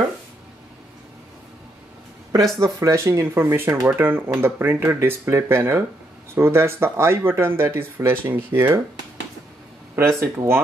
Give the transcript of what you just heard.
Press the flashing information button on the printer display panel. So that's the I button that is flashing here. Press it once.